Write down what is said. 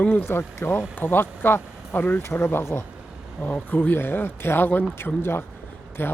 경북대학교 법학과를 졸업하고 그 후에 대학원 경제학.